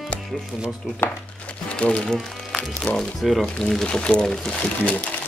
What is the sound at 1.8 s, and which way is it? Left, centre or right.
Speech, centre.